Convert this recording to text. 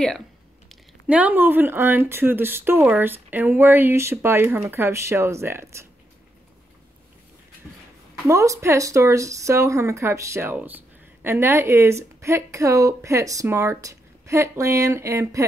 Yeah. Now moving on to the stores and where you should buy your hermit crab shells at. Most pet stores sell hermit crab shells, and that is Petco, PetSmart, Petland, and Pet